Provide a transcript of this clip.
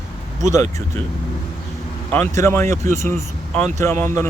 Bu da kötü. Antrenman yapıyorsunuz. Antrenmandan